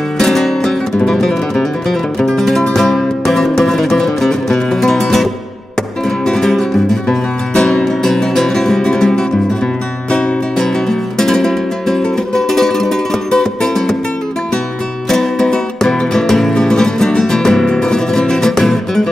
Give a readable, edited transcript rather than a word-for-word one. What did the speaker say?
(no speech)